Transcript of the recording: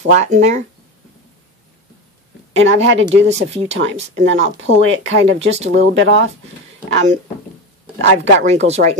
Flat in there. And I've had to do this a few times. And then I'll pull it kind of just a little bit off. I've got wrinkles right